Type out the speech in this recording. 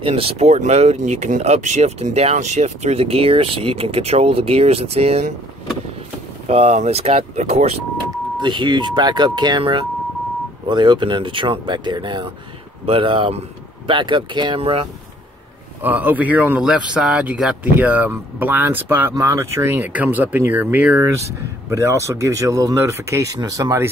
In the sport mode, and you can upshift and downshift through the gears, so you can control the gears it's in. It's got, of course, the huge backup camera. Well, they open in the trunk back there now. But backup camera. Over here on the left side, you got the blind spot monitoring. It comes up in your mirrors, but it also gives you a little notification if somebody's